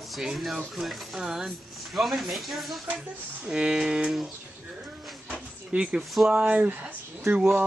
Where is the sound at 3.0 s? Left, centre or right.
Centre.